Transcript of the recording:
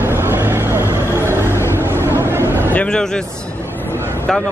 Wiem, że już jest dawno.